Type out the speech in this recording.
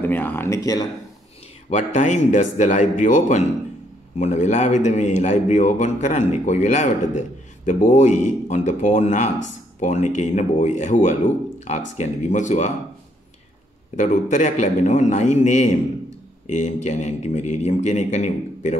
මේ අහන්නේ කියලා. What time does the library open? මොන වෙලාවෙද මේ library open කරන්නේ? කොයි වෙලාවටද? The boy on the phone asks. Phone එකේ ඉන්න boy ඇහුවලු. Asks කියන්නේ විමසුවා. එතකොට උත්තරයක් ලැබෙනවා 9 am. AM කියන්නේ ඇන්ටි මෙරිඩියම් කියන එකනේ. පෙර.